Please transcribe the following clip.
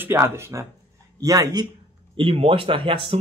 Piadas, né? E aí ele mostra a reação.